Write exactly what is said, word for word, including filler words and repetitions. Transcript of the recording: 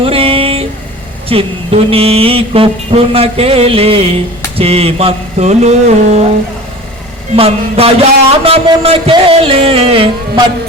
చిందునీ కొప్పునకేలే చేమంతులు మందయానమునకేలే.